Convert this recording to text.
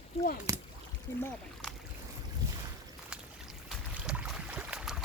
ท่วม เห็นบ่บัด